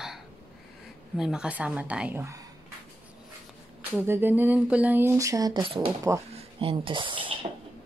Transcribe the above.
May makasama tayo. So, gaganunin ko lang yan siya. Tapos uupo ako. And tapos,